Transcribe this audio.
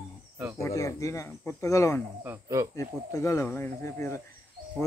ඔව්. කෝටියක් තියෙන පොත්ත ගලවන්න ඕනේ. ඔව්. ඒ පොත්ත ගලවලා ඊට පස්සේ අපි අර.